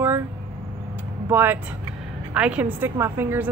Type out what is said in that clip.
But I can stick my fingers